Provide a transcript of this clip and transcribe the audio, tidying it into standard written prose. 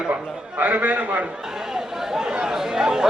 அருமையான மாடு.